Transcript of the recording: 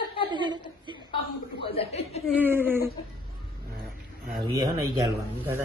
આ રૂએ હે ને, એ ગાલવાનું.